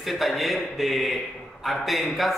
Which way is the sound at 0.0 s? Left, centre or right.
Centre.